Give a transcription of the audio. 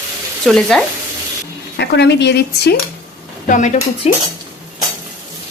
চলে যায়। এখন আমি দিয়ে দিচ্ছি টমেটো কুচি।